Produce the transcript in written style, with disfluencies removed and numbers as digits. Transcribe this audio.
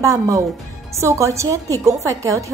Ba màu, dù có chết thì cũng phải kéo theo.